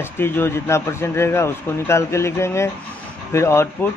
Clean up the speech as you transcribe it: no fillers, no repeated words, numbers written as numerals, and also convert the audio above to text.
जो जितना परसेंट रहेगा उसको निकाल के लिखेंगे। फिर आउटपुट।